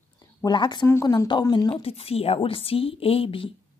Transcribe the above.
والعكس ممكن أنطقه من نقطة C، أقول C A B.